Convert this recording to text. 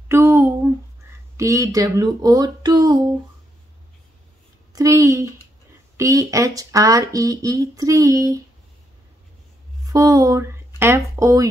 2, TWO 2, 3, THREE 3, 4, FOUR.